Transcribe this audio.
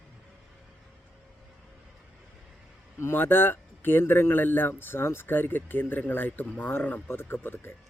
മത കേന്ദ്രങ്ങളെല്ലാം സാംസ്കാരിക കേന്ദ്രങ്ങളായിട്ട് മാറണം പതുക്കെ പതുക്കെ.